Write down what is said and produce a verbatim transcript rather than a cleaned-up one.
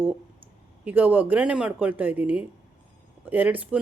ಈಗ ಒಗ್ಗರಣೆ ಮಾಡ್ಕೊಳ್ತಾ ಇದ್ದೀನಿ. ಎರಡು ಸ್ಪೂನ್.